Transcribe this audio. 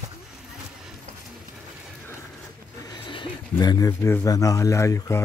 Deniz bizden hala yukarıda.